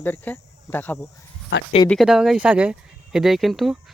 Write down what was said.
দেখাবো। আর এইদিকে দেখা গাইস আগে এদিকে কিন্তু।